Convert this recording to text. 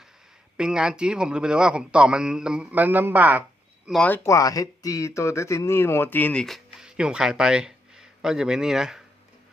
เป็นงานจีนที่ผมลืมไปเลยว่าผมต่อมันลำบากน้อยกว่า HG ตัว Destiny โมจีนอีก ที่ผมขายไป ก็จะเป็นนี่นะ